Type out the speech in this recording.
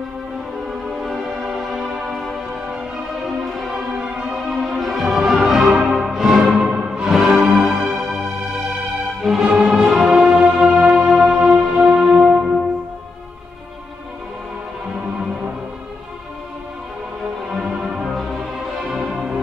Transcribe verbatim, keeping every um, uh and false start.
(no speech)